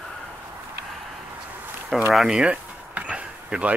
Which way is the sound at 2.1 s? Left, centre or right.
Centre.